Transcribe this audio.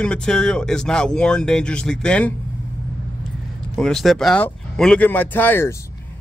Material is not worn dangerously thin. We're gonna step out. We'll look at my tires.